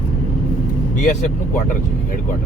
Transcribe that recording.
બીએસએફનું quarter છે, headquarter.